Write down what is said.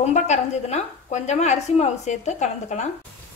ரொம்ப கரைஞ்சதுன்னா கொஞ்சமாக அரிசி மாவு சேர்த்து கலந்துக்கலாம்.